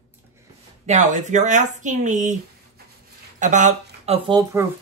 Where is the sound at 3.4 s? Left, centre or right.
Right.